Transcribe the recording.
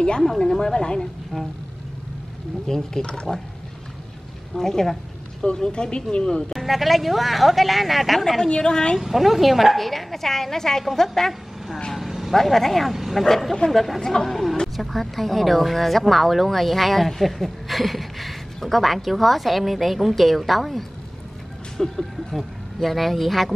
Dám không nè, mơi với lại nè. Ừ. Chuyện kỳ cục quá. Thấy chưa? Tôi cũng thấy biết nhiều người. Là cái lá dứa, ở cái lá nè, cẩm này có nhiều đâu hai. Có nước nhiều mà nó vậy đó, nó sai công thức đó. À. Bởi bà thấy không? Làm chịch chút không được đó, thấy không? Sắp hết thấy đường gấp màu luôn rồi dì hai ơi. Có bạn chịu khó xem đi thì cũng chiều tối. Giờ này dì hai cũng.